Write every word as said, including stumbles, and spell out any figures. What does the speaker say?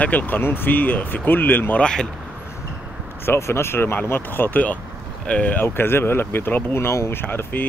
القانون في في كل المراحل، سواء في نشر معلومات خاطئه آه، أو كاذبة، يقول لك بيضربونا ومش عارف إيه.